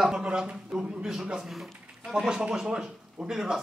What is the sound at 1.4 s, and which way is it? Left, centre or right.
A man's voice, centre.